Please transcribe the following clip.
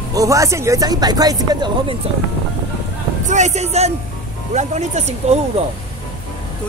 我发现有一张100块一直跟着我后面走。这位先生，有人讲你做成国父无？